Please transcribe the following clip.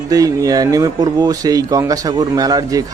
মধ্যেই নেমে পড়বো সেই গঙ্গাসাগর মেলার যে।